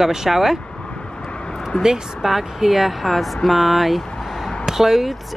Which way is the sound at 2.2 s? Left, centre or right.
Centre.